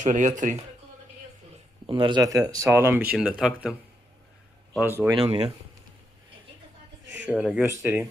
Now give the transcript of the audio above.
Şöyle yatırayım. Bunları zaten sağlam biçimde taktım. Fazla oynamıyor. Şöyle göstereyim.